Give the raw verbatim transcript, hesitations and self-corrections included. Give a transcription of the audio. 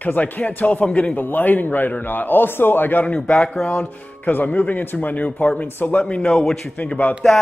'Cause I can't tell if I'm getting the lighting right or not. Also, I got a new background 'cause I'm moving into my new apartment, so let me know what you think about that.